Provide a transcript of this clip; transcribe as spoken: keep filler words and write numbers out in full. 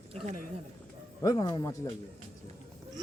এখানে এখানে। ওই মাটি লাগবে।